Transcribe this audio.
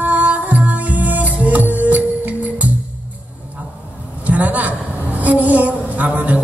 แค่นั้นน่ะ แค่นี้เอง เอามาเดี๋ยว